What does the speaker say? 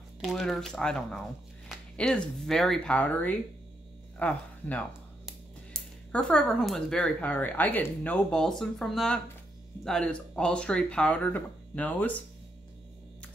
Wood or I don't know. It is very powdery. Oh, no. Her Forever Home was very powdery. I get no balsam from that. That is all straight powder to my nose.